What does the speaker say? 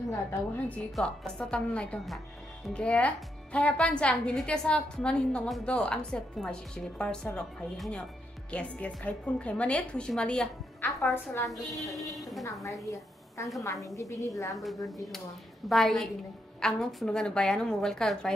Nga tabuk hanchi ko 5ta tamna nai tongkha. Hingke thaya pancha ang tini tesa thunani hin tongma do, amse phung ai siri parcel rok phai haino kes kes khai phone khai mane thusi maliya. A parcel ang do phai, to nang nai liya. Tangkhe manwi hingke bini bwla ang bai bini ho. Bai, ang no phunukgani bai ano mobile cover pai.